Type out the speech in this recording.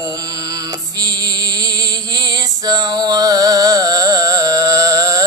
هم فيه سواء.